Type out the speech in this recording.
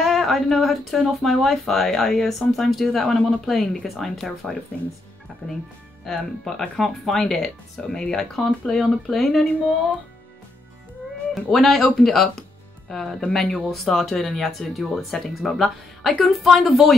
I don't know how to turn off my Wi-Fi. I sometimes do that when I'm on a plane because I'm terrified of things happening. But I can't find it, so maybe I can't play on a plane anymore. When I opened it up, the manual started and you had to do all the settings, blah, blah. I couldn't find the volume.